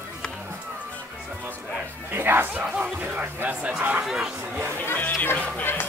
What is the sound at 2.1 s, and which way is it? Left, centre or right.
Speech, right.